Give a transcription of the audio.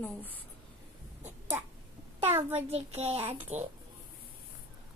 Novo. Tá, vou de.